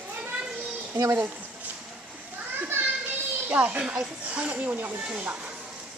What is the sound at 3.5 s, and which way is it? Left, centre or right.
Speech, right.